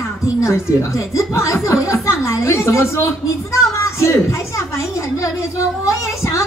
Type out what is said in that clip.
好听了，谢谢啦。对，只是不好意思，我又上来了。因为怎么说？你知道吗？是台下反应很热烈，说我也想要。